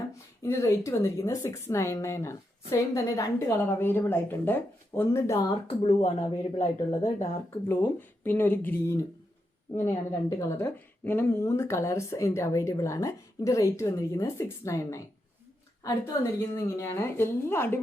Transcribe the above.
ഇതിന്റെ റേറ്റ് വന്നിരിക്കുന്നത് 699 ആണ്. സെയിം തന്നെ രണ്ട് കളർ അവൈലബിൾ ആയിട്ടുണ്ട്. ഒന്ന് ഡാർക്ക് ബ്ലൂ ആണ് അവൈലബിൾ ആയിട്ടുള്ളത്. ഡാർക്ക് ബ്ലൂവും പിന്നെ ഒരു ഗ്രീനും. ഇങ്ങനെയാണ് രണ്ട് കളറ്. ഇങ്ങനെ മൂന്ന് കളേഴ്സ് ഇതിന്റെ അവൈലബിൾ ആണ്. ഇതിന്റെ റേറ്റ് വന്നിരിക്കുന്നത് 699. അടുത്ത് വന്നിരിക്കുന്നത് ഇങ്ങനെയാണ്. എല്ലാം.